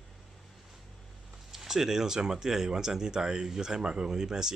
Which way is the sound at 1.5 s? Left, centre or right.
Centre.